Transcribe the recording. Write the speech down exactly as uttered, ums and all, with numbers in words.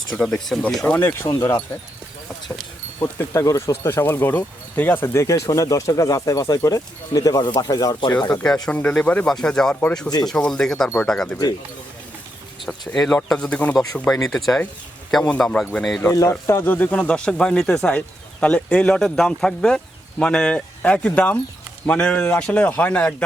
বৈশিষ্ট্যটা দেখছেন দর্শক। অনেক সুন্দর আছে। আচ্ছা আচ্ছা। প্রত্যেকটা গরু সুস্থ সবল গরু, ঠিক আছে, দেখে শুনে দর্শকরা যাচাই বাছাই করে নিতে পারবে বাসায় যাওয়ার পরে। যেহেতু cash on delivery, বাসায় যাওয়ার পরে সুস্থ সবল দেখে তারপরে টাকা দিবে। আচ্ছা আচ্ছা, এই লটটা যদি কোনো দর্শক ভাই নিতে চায় কেমন দাম রাখবেন এই লটটা? এই লটটা যদি কোনো দর্শক ভাই নিতে চায় তাহলে এই লটের দাম থাকবে মানে একই দাম, মানে আসলে হয় না এক।